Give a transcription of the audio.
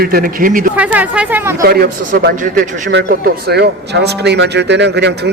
때는 개미도 살살 살살 만져. 이빨이 없어서 만질 때 조심할 것도 없어요. 장수풍뎅이 만질 때는 그냥 등.